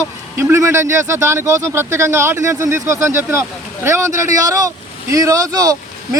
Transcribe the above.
Implement చేస్తా, దానికోసం ప్రత్యేకంగా ఆర్డినెన్స్ తీసుకొస్తానని చెప్పిన రేవంత్ రెడ్డి గారు ఈరోజు.